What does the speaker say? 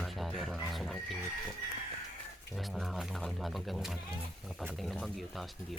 Pero sobrang init po. Mas nakakatakot pag ganun. May parating na bagyo tapos hindi.